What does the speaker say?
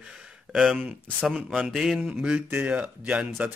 Summont man den, millt der einen